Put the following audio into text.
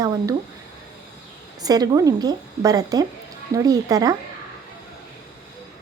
ಒಂದು ಸೆರಗು ನಿಮಗೆ ಬರುತ್ತೆ ನೋಡಿ ಈ ಥರ.